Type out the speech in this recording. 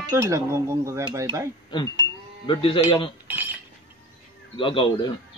Ito silang gonggong ko bye bye. Birthday sa iyang gagaw din.